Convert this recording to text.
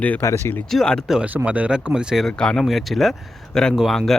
பரிசீலித்து அடுத்த வருஷம் அதை இறக்குமதி செய்கிறதுக்கான முயற்சியில் இறங்குவாங்க.